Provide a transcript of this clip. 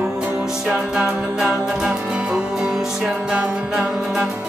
Oh, sha la la la la la, oh, sha la la la la la.